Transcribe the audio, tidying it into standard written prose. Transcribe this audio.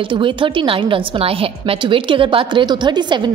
खेलते हुए 39 रन बनाए हैं। मैथ्यू वेड की अगर बात करें तो 37